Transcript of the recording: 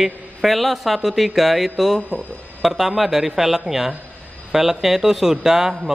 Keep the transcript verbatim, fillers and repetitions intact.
Veloz tiga belas itu pertama dari velgnya. Velgnya itu sudah